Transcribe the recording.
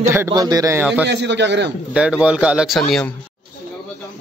Dead ball दे रहे हैं यहाँ पर। ऐसी तो क्या करें हम? डेड बॉल का अलग सा नियम।